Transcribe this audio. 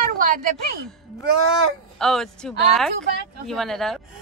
What? The pain? Back. Oh, it's too back? Too back. Okay. You want it up?